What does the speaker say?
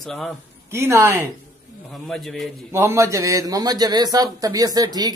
سلام۔ کی ناں ہے؟ محمد جاوید جی۔ محمد جاوید۔ محمد جاوید صاحب، طبیعت سے ٹھیک؟